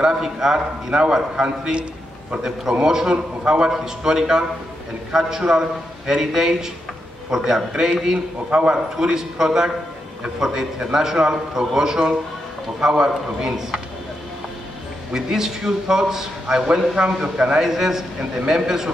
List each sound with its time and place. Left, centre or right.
0.0 s a man's voice: centre
8.5 s a man's voice: right
8.9 s a man's voice: centre
15.1 s a man's voice: centre